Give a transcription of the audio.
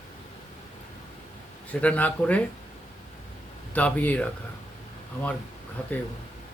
সেটা না করে দাবিয়ে রাখা, আমার হাতে।